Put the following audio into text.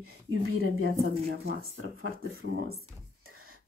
iubire în viața dumneavoastră. Foarte frumos.